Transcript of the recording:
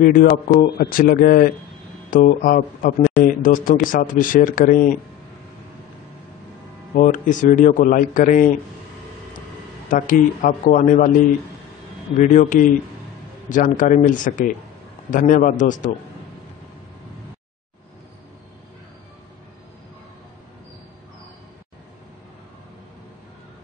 Video आपको अच्छी लगे तो आप अपने दोस्तों के साथ भी शेयर करें और इस वीडियो को लाइक करें ताकि आपको आने वाली वीडियो की जानकारी मिल सके। धन्यवाद दोस्तों।